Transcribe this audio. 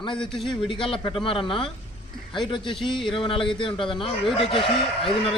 అన్న ఇది వచ్చేసి విడికల్ల పెట్టమారన్న. హైట్ వచ్చేసి 24 అయితే ఉంటుందన్న. వెయిట్ వచ్చేసి 5.5.